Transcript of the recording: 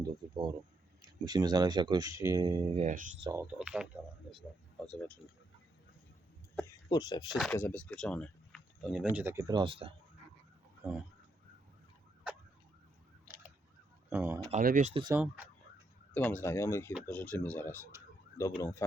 Do wyboru. Musimy znaleźć jakoś, wiesz co, to otwarta jest, no. Chodź, zobaczymy. Kurczę, wszystko zabezpieczone. To nie będzie takie proste. O. O, ale wiesz ty co? Tu mam znajomych i pożyczymy zaraz dobrą,